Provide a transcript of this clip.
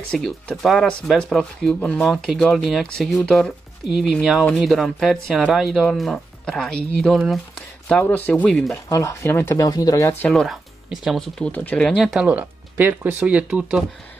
Execute, Paras, Bellsprout, Cubone, Monkey, Goldeen, Exeggutor, Eevee, Meow, Nidoran, Persian, Rhydon, Tauros e Weepinbell. Allora, finalmente abbiamo finito, ragazzi. Allora, mischiamo su tutto, non ci frega niente. Allora, per questo video è tutto.